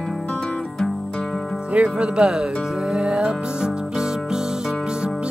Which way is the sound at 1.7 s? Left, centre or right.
Right.